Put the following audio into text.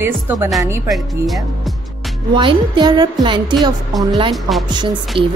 List तो बनानी पड़ती है। While there are plenty of online options.